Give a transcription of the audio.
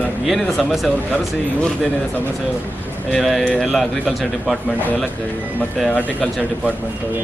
ಏನಿದೆ ಸಮಸ್ಯೆ ಅವ್ರು ಕರೆಸಿ, ಇವ್ರದ್ದೇನಿದೆ ಸಮಸ್ಯೆ ಎಲ್ಲ ಅಗ್ರಿಕಲ್ಚರ್ ಡಿಪಾರ್ಟ್ಮೆಂಟು ಎಲ್ಲ ಮತ್ತು ಹಾರ್ಟಿಕಲ್ಚರ್ ಡಿಪಾರ್ಟ್ಮೆಂಟು.